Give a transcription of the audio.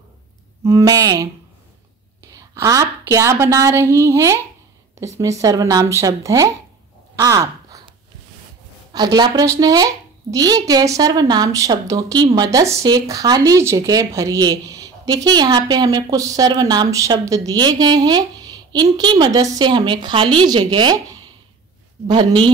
मैं। आप क्या बना रही हैं? तो इसमें सर्वनाम शब्द है आप। अगला प्रश्न है, दिए गए सर्वनाम शब्दों की मदद से खाली जगह भरिए। देखिए यहाँ पे हमें कुछ सर्वनाम शब्द दिए गए हैं, इनकी मदद से हमें खाली जगह भरनी।